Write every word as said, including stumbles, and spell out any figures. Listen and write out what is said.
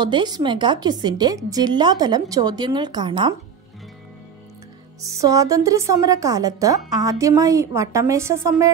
Swadesh mega ക്വിസിന്റെ ജില്ലാതലം ചോദ്യങ്ങൾ കാണാം. സ്വാതന്ത്ര്യ സമരകാലത്ത് ആദ്യമായി വട്ടമേശ സമ്മേളനം.